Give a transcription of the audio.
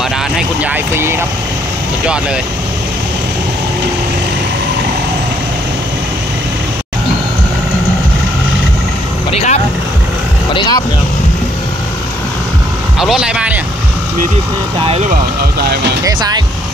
บาดาลให้คุณยายฟรีครับ สุดยอดเลย สวัสดีครับ สวัสดีครับ เอารถอะไรมาเนี่ย มีที่เททรายหรือเปล่า เอาทรายมา เททราย